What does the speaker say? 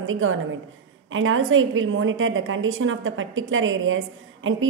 The government. And also it will monitor the condition of the particular areas and people.